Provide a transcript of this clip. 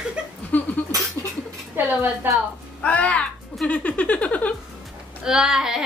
चलो बताओ।